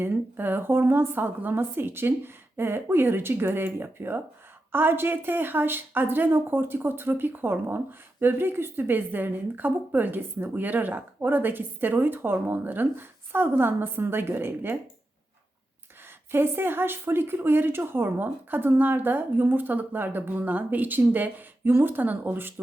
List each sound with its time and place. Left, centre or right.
0.0 s speech: right
16.3 s speech: right